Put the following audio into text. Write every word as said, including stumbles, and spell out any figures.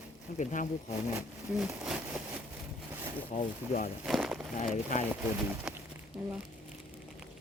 มันเป็นทางภูเขาแม่ อืม ภูเขาสุดยอดอะได้ไปถ่ายโคตรดี แม่นบ่